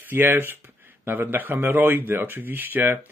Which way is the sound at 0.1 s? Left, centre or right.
Right.